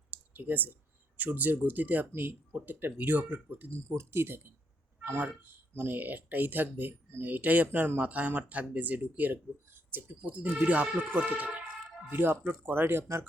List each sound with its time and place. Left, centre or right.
0.1 s speech: right
3.8 s speech: right